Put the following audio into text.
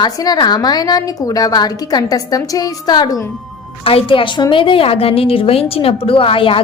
రాసిన రామాయణాన్ని కూడా వారికి కంఠస్థం చేయిస్తాడు. అయితే అశ్వమేధ యాగాన్ని నిర్వహించినప్పుడు ఆ